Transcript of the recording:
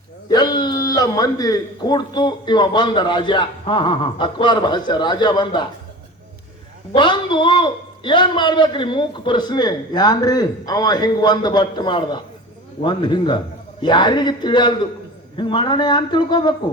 ಎಲ್ಲ ಮಂದಿ ಕೂಡ್ತು. ಇವ ಬಂದ ರಾಜ. ಹಾ ಹಾ ಹಾ ಅಕ್ಬರ್ ಭಾಷೆ ರಾಜ ಬಂದ. ಬಂದು ಏನ್ ಮಾಡ್ಬೇಕ್ರಿ ಮೂಕ್ ಪ್ರಶ್ನೆ? ಯಾನ್ರಿ? ಅವ ಹಿಂಗ ಒಂದ್ ಬಟ್ ಮಾಡ್ದ. ಒಂದ್ ಹಿಂಗ. ಯಾರಿಗೆ ತಿಳಿಯಲ್ದು. ಹಿಂಗ್ ಮಾಡೋಣ ಅಂತ ತಿಳ್ಕೊಬೇಕು.